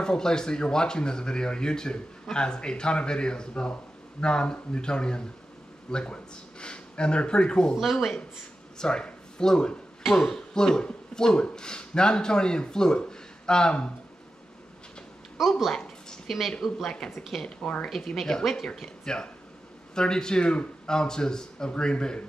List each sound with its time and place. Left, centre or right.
0.0 s speech: centre
7.8 s speech: centre
8.7 s speech: left
15.4 s speech: centre
19.1 s speech: centre